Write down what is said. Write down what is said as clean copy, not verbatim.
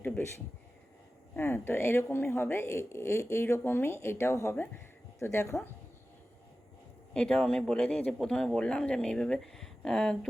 একটু বেশি। হ্যাঁ, তো এরকমই হবে, এইরকমই এটাও হবে। তো দেখো, এটাও আমি বলে দিই যে প্রথমে বললাম যে আমি এইভাবে।